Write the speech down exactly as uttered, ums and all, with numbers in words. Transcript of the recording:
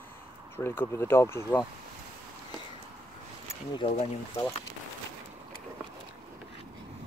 It's really good with the dogs as well. Here you go then, young fella.